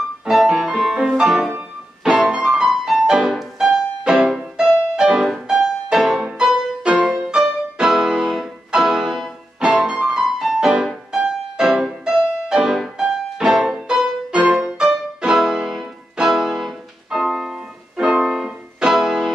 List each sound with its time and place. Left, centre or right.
0.3 s music: centre
2.2 s music: centre